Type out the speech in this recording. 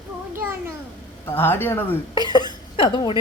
താടിയാണത്. അത് മുടി.